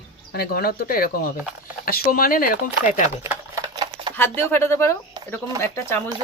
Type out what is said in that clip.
মানে ঘনত্বটা এরকম হবে। আর সমানে না এরকম ফেটাবে, হাত দিয়েও ফেটাতে পারো, এরকম একটা চামচ।